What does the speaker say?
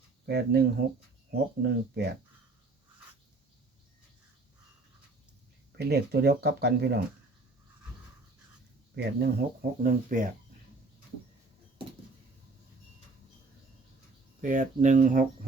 816 618 เป็นเลขตัวเดียวกับกันพี่น้อง 816 618 816